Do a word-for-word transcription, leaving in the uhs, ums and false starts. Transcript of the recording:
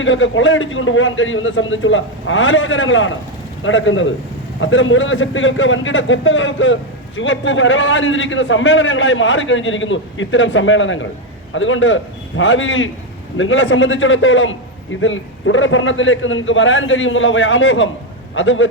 ശക്തികൾക്ക് കൊള്ളയടിച്ചു കൊണ്ടുപോകാൻ കഴിയുമെന്നെ സംബന്ധിച്ചുള്ള ആലോചനകളാണ് നടക്കുന്നത്. അത്തരം മൂലധന ശക്തികൾക്ക്, വൻകിട കുത്തകൾക്ക് ചുവപ്പ് പരവതാനി സമ്മേളനങ്ങളായി മാറിക്കഴിഞ്ഞിരിക്കുന്നു ഇത്തരം സമ്മേളനങ്ങൾ. അതുകൊണ്ട് ഭാവിയിൽ നിങ്ങളെ സംബന്ധിച്ചിടത്തോളം ഇതിൽ തുടർ ഭരണത്തിലേക്ക് നിങ്ങൾക്ക് വരാൻ കഴിയുമെന്നുള്ള വ്യാമോഹം അത്.